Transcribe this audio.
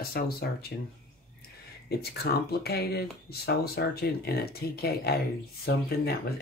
A soul searching. It's complicated, soul searching, and a TKO, something that was